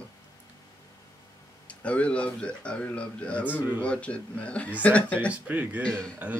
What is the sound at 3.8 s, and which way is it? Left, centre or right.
A man's voice, centre.